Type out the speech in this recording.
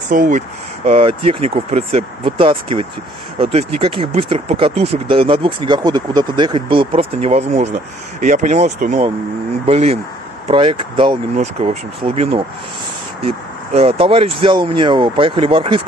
Засовывать технику в прицеп, вытаскивать. То есть никаких быстрых покатушек на двух снегоходах куда-то доехать было просто невозможно. И я понимал, что, ну, блин, проект дал немножко, в общем, слабину. И товарищ взял у меня его, поехали в Архыз.